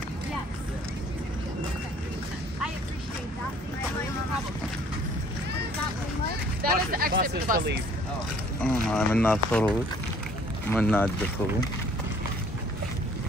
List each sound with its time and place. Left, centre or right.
6.2 s a sound: right
8.8 s speech: centre
10.7 s speech: centre